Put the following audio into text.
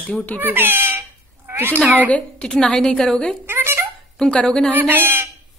हूँ टीटू को। टीटू नहाओगे? टीटू नहाई नहीं करोगे? तुम करोगे नहाई नहाई?